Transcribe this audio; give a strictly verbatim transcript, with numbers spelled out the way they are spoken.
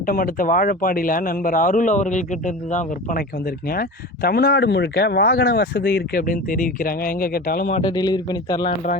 அடுத்த வாழப்பாடியில் நண்பர் அருள் அவர்கள்கிட்ட இருந்து தான் விற்பனைக்கு வந்திருக்குங்க. தமிழ்நாடு முழுக்க வாகன வசதி இருக்குது அப்படின்னு தெரிவிக்கிறாங்க. எங்கே கேட்டாலும் மாட்டை டெலிவரி பண்ணி தரலான்றாங்க.